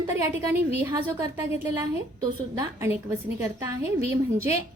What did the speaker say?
तर या ठिकाणी वी हा जो कर्ता घेतलेला आहे तो सुद्धा अनेकवचनी कर्ता आहे. वी म्हणजे